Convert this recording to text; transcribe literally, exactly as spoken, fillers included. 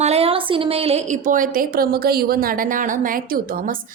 മലയാള സിനിമയിലെ ഇപ്പോഴത്തെ പ്രമുഖ യുവനടനാണ് മാത്യു തോമസ്.